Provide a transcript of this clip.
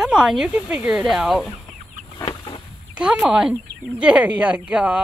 Come on, you can figure it out. Come on. There you go.